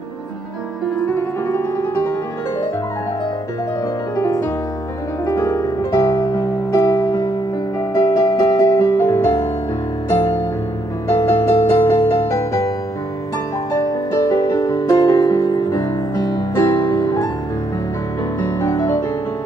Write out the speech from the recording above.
(no speech)